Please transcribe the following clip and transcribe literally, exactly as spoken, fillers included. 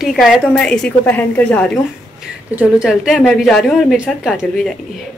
ठीक आया तो मैं इसी को पहन कर जा रही हूँ। तो चलो चलते हैं, मैं भी जा रही हूँ और मेरे साथ काजल भी जाएंगी।